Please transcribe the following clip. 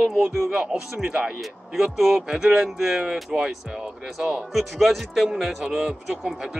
모드가 없습니다. 아예. 이것도 배드랜드에 들어와 있어요. 그래서 그 두 가지 때문에 저는 무조건.